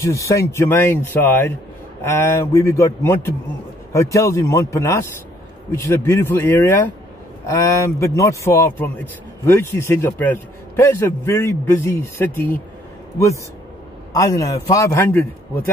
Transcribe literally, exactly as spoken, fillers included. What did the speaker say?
Is Saint Germain side, uh, where we got Mont hotels in Montparnasse, which is a beautiful area, um, but not far from, it's virtually central Paris. Paris is a very busy city with, I don't know, five hundred or